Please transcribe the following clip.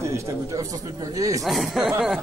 Dich, damit du öfters mit mir gehst.